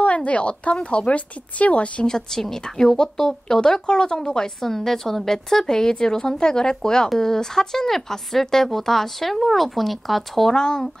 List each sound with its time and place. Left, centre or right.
0.0 s speech: left
2.0 s a woman's voice: centre
3.8 s a woman's voice: left
4.6 s a woman's voice: centre
10.5 s a woman's voice: left